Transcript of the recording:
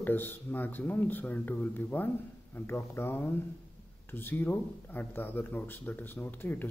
It is maximum, so N2 will be 1 and drop down to 0 at the other nodes, that is node 3 it is.